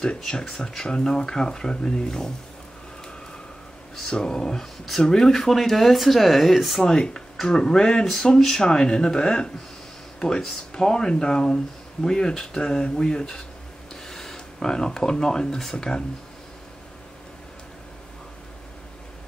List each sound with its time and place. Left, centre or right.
0.2 s speech: centre
4.1 s speech: centre
6.8 s speech: centre